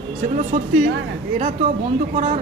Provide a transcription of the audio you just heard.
সেগুলো সত্যি এরা তো বন্ধ করার।